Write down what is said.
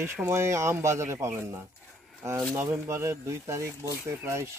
এই সময়ে আম বাজারে পাবেন না। নভেম্বরের 2 তারিখ বলতে প্রায়।